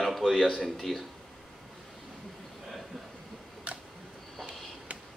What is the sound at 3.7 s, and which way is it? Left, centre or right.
Camera, right.